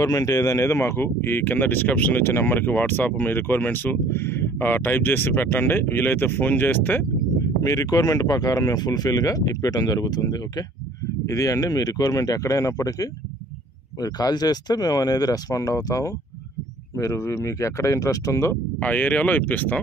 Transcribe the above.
Requirement ఏదనేది మాకు ఈ కింద డిస్క్రిప్షన్ ఇచ్చిన నెంబర్కి వాట్సాప్ మీ రిక్వైర్మెంట్స్ టైప్ చేసి పెట్టండి. వీలైతే ఫోన్ చేస్తే మీ రిక్వైర్మెంట్ ప్రకారం మేము ఫుల్ఫిల్గా ఇప్పించడం జరుగుతుంది. ఓకే, ఇది అండి మీ రిక్వైర్మెంట్ ఎక్కడైనప్పటికీ మీరు కాల్ చేస్తే మేము అనేది రెస్పాండ్ అవుతాము. మీకు ఎక్కడ ఇంట్రెస్ట్ ఉందో ఆ ఏరియాలో ఇప్పిస్తాం.